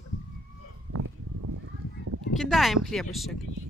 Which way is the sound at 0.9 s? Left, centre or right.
Right.